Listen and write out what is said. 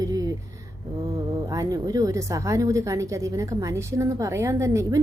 ഒരു സഹാനുഭൂതി കാണിക്കാതെ ഇവനൊക്കെ മനുഷ്യനെന്ന് പറയാൻ തന്നെ ഇവൻ.